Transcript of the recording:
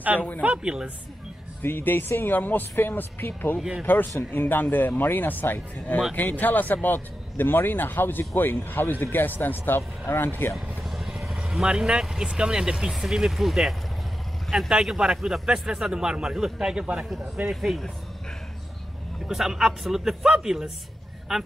I'm fabulous. They say you are most famous person in down the marina side. Can you tell us about the marina? How is it going? How is the guests and stuff around here? Marina is coming and the beach swimming pool there. And Tiger Barracuda, best restaurant in Marmaris. Look, Tiger Barracuda, very famous. Because I'm absolutely fabulous. I'm